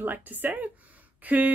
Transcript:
Like to say.